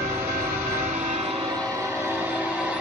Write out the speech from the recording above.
(no speech)